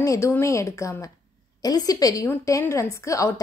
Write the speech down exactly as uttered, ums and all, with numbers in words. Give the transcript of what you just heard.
எதுவுமே எடுக்காம. எலிசி பெரியும் ten ரன்ஸ்க்கு out.